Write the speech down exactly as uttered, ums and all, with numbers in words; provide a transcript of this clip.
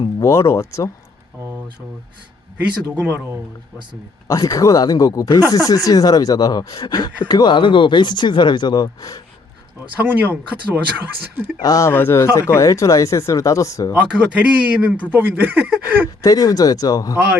뭐 하러 왔죠? 어, 저 베이스 녹음하러 왔습니다. 아니, 그건 아는 거고 베이스 치는 사람이잖아. 그건 아는 거고 베이스 치는 사람이잖아. 어, 상훈이 형 카트 도와주러 왔어요. 아, 맞아요. 제 거 엘투 라이센스로 따줬어요. 아, 그거 대리는 불법인데. 대리운전했죠. 아.